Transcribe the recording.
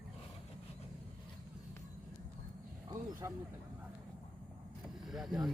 ও সামনে।